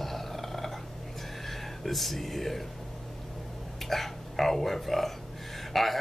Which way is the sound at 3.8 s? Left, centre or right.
Centre.